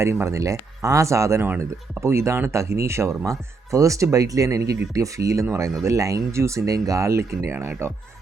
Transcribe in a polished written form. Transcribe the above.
കാര്യം പറഞ്ഞില്ലേ, ആ സാധനമാണിത്. അപ്പോൾ ഇതാണ് തഹിനി ഷവർമ. ഫസ്റ്റ് ബൈറ്റിൽ തന്നെ എനിക്ക് കിട്ടിയ ഫീൽ എന്ന് പറയുന്നത് ലൈം ജ്യൂസിന്റെയും ഗാർലിക്കിന്റെയാണ് കേട്ടോ.